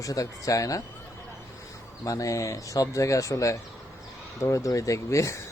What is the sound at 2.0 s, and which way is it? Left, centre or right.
Speech, left.